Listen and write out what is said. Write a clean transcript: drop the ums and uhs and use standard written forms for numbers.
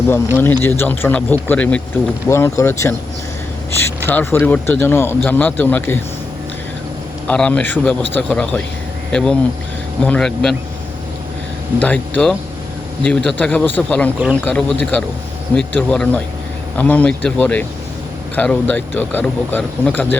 এবং উনি যে যন্ত্রণা ভোগ করে মৃত্যু বরণ করেছেন, তার পরিবর্তে যেন জান্নাতে ওনাকে আরামের সুব্যবস্থা করা হয়। এবং মনে রাখবেন, দায়িত্ব জীবিত থাকা অবস্থা পালন করুন কারো প্রতি কারো, মৃত্যুর পরে নয়। আমার মৃত্যুর পরে কারো দায়িত্ব, কারো উপকার কোনো কাজে।